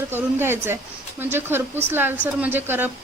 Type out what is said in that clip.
करून घ्यायचं आहे. म्हणजे खरपूस लालसर म्हणजे करप.